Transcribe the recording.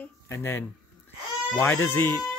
And then why does he?